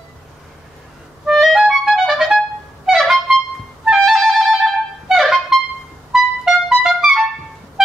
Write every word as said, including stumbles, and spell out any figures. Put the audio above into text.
(no speech)